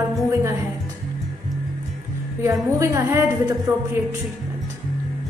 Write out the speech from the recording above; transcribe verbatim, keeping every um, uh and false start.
Moving ahead. We are moving ahead with appropriate treatment.